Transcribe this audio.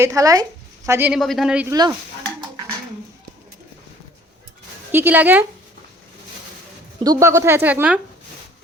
এই থালায় সাজিয়ে নিব বিধানের ইটগুলো। কি কি লাগে? দুব্বা কোথায় আছে কাকিমা?